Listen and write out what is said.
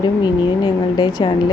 ഇനിയും ഞങ്ങളുടെ ചാനൽ.